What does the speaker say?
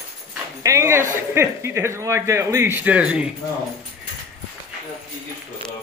Angus, he doesn't like that leash, does he? No. You have to get used to it, though.